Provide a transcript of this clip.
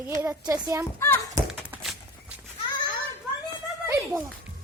এগিয়ে যাচ্ছে সিয়াম। এই বলো।